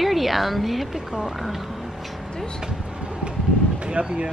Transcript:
Hier die aan, die heb ik al aangehad. Dus? Je had die.